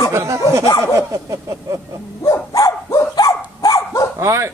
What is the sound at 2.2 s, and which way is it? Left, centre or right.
Dog, left.